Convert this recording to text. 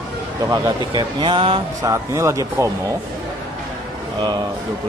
Untuk harga tiketnya saat ini lagi promo.